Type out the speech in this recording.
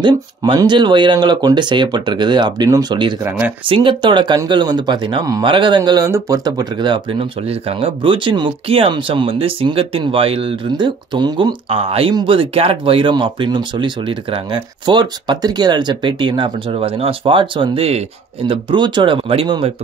மஞ்சள் வைரங்களை கொண்டு செய்யப்பட்டிருக்குது அப்படின்னு சொல்லியிருக்கிறாங்க. சிங்கத்தோட கண்கள் வந்து பார்த்தீங்கன்னா மரகதங்கள் வந்து பொருத்தப்பட்டிருக்குது அப்படின்னு சொல்லியிருக்காங்க. ப்ரூச்சின் முக்கிய அம்சம் வந்து சிங்கத்தின் வாயிலிருந்து தொங்கும் 50 கேரட் வைரம் அப்படின்னு சொல்லியிருக்கிறாங்க. ஃபோர்ப்ஸ் பத்திரிகையில் அளித்த பேட்டி என்ன அப்படின்னு சொல்லி பார்த்தீங்கன்னா, ஸ்வாட்ஸ் வந்து இந்த ப்ரூச்சோட வடிவமைப்பு